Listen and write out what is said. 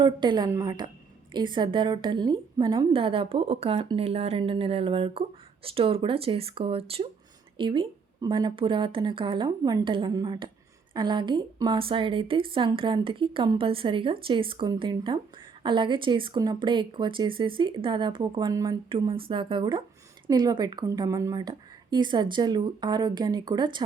రొట్టెలు అన్నమాట. ఈ సద్ద రొట్టెల్ని మనం దాదాపు ఒక నెల 2 నెలల వరకు స్టోర్ కూడా చేసుకోవచ్చు. ఇవి మన పురాతన కాలం వంటలు అన్నమాట. అలాగే మా సైడ్ అయితే సంక్రాంతికి కంపల్సరీగా చేసుకొని తింటాం. అలాగే చేసుకున్నప్పుడే ఎక్కువ చేసేసి దాదాపు ఒక 1 మంత్ 2 మంత్స్ దాకా కూడా నిల్వ పెట్టుకుంటాం అన్నమాట. ఈ సజ్జలు ఆరోగ్యానికి కూడా.